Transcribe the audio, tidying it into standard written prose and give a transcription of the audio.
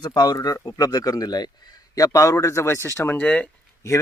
Power weeder उपलब्ध करून दिला आहे. या पॉवर वीडरचं वैशिष्ट्य म्हणजे हे.